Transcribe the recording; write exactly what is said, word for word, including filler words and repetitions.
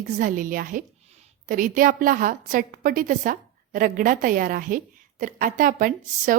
झालेली आहे. तर इथे आपला हा चटपटीत असा रगडा तयार आहे. तर आता आपण सर्व.